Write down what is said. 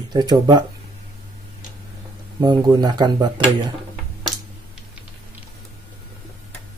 Saya coba menggunakan baterai ya.